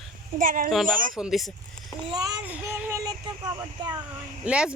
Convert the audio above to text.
তোমার বাবা ফোন দিছে। লেজ বের হলে তো কবর দেওয়া হয়। লেজ।